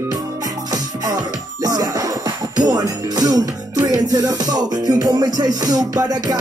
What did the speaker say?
Let's go. One, two, three and to the four. ถึงผมไม่ใช่ Snoop, but I got.